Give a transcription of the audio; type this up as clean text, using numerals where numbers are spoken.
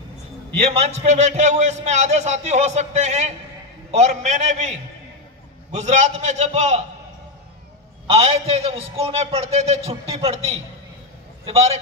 ये मंच पे बैठे हुए इसमें आधे साथी हो सकते हैं। और मैंने भी गुजरात में जब आए थे, जब स्कूल में पढ़ते थे, छुट्टी पड़ती के बारे।